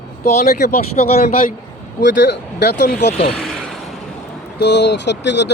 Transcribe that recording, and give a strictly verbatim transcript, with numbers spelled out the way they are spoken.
তো অনেকে প্রশ্ন করেন, ভাই, কুয়েতে বেতন কত? তো সত্যি কথা।